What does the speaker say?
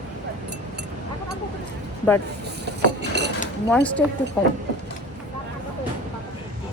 But ময়েস্টটা একটু কম।